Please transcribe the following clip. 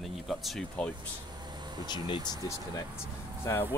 And then you've got two pipes which you need to disconnect. Now,